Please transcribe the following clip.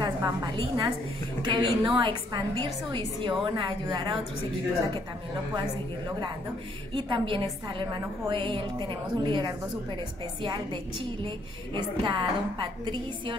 Bambalinas, que vino a expandir su visión, a ayudar a otros equipos a que también lo puedan seguir logrando. Y también está el hermano Joel, tenemos un liderazgo súper especial de Chile, está don Patricio.